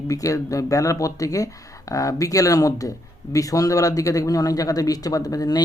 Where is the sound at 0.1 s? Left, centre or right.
Left.